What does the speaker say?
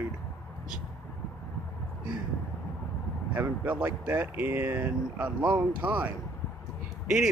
Haven't felt like that in a long time.